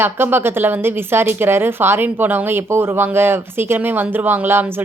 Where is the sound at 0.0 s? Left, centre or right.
Right.